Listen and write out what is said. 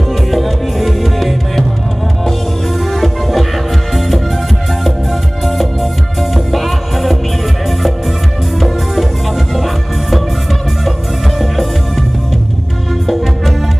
ที่นะพี่ไม่มา ป้าดนตรีไหม เอาป้า